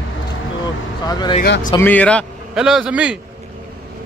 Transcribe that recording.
तो साथ में रहेगा सम्मी, ये रहा। हेलो सम्मी।